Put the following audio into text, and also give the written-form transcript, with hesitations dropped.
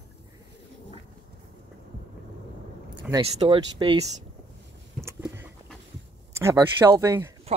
Nice storage space. Have our shelving.